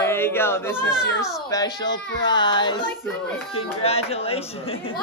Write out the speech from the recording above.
There you go. This is your special prize. Oh my goodness. Congratulations.